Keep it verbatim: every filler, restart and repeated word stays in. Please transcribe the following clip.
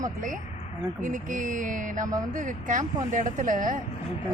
மக்களே, வணக்கம். இன்னைக்கு நம்ம வந்து கேம்ப் வந்த இடத்துல.